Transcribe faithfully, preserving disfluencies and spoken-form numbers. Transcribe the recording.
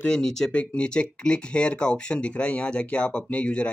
तो ये नीचे पे नीचे क्लिक here का ऑप्शन दिख रहा है, यहाँ जाके आप अपने यूजर।